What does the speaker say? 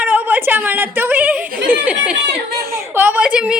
ও বলছে আমার না, তুমি। ও বলছে।